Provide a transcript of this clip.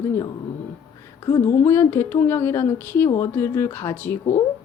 그 노무현 대통령이라는 키워드를 가지고.